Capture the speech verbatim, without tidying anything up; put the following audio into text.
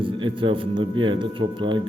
Etrafında bir yerde toprağa